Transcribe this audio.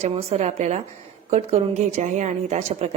त्याच्यामुळे सरळ आपल्याला कट करून घ्यायचे आहे आणि इथं अशा प्रकारे.